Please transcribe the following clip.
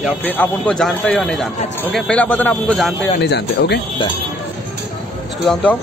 या फिर आप उनको जानते हो या नहीं जानते। ओके, पहले आप बताना आप उनको जानते हो या नहीं जानते। ओके डन, इसको जानते हो आप?